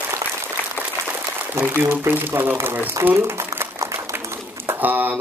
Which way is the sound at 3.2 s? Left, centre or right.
Right.